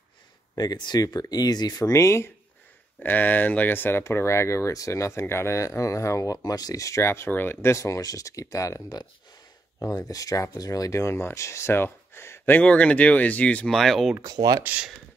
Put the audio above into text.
Make it super easy for me. And like I said, I put a rag over it so nothing got in it. I don't know how much these straps were really. This one was just to keep that in, but I don't think the strap was really doing much. So I think what we're going to do is use my old clutch.